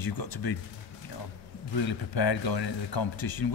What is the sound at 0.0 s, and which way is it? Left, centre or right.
Speech, left.